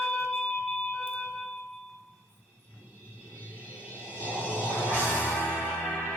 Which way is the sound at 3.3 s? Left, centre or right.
Left.